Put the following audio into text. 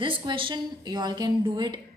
This question you all can do it.